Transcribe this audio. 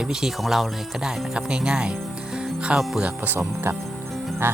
วิธีของเราเลยก็ได้นะครับง่ายๆ ข้าวเปลือกผสมกับ